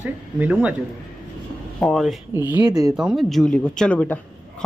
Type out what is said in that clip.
से मिलूंगा जरूर। और ये दे देता हूँ मैं जूली को। चलो बेटा।